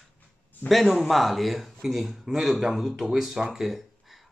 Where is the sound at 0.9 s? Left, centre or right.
Centre.